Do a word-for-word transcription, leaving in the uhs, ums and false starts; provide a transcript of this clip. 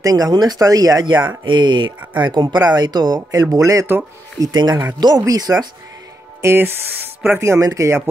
Tengas una estadía ya eh, comprada y todo, el boleto, y tengas las dos visas, es prácticamente que ya